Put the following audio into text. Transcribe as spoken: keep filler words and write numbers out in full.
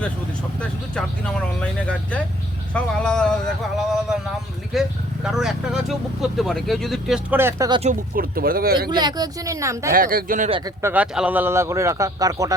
বৃহস্পতি সপ্তাহে শুধু চার দিন আমার অনলাইনে গাছ যায়। সব আলাদা আলাদা, দেখো আলাদা আলাদা নাম লিখে কারোর একটা গাছেও বুক করতে পারে, কেউ যদি টেস্ট করে একটা গাছেও বুক করতে পারে। দেখো এক একজন- এগুলো এক একজনের নাম, তাই তো? হ্যাঁ, এক একজনের এক একটা গাছ আলাদা আলাদা করে রাখা, কার কটা।